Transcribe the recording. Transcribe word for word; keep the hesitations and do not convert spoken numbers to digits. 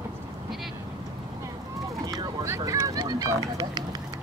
Here or further. forty-five seconds.